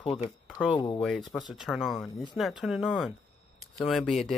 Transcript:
Pull the probe away, it's supposed to turn on. And it's not turning on. So it might be a dead.